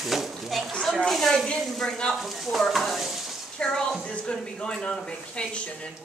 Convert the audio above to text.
Thank you, Cheryl. Something I didn't bring up before, Carol is gonna be going on a vacation and